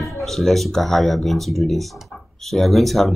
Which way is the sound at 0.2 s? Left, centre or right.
Centre.